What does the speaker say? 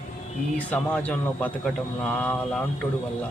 ఈ సమాజంలో బతకటం నాలాంటోడి వల్ల.